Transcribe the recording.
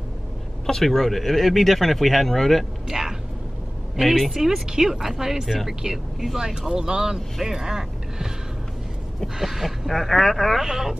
Plus we rode it. It'd be different if we hadn't rode it. Yeah. Maybe. He was cute. I thought he was super cute. He's like, hold on.